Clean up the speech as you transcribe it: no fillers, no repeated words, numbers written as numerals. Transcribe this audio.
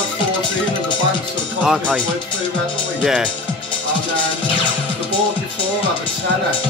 14 in the bank, so it cost me a quid theoretically. Yeah. And then the board before had a tenner.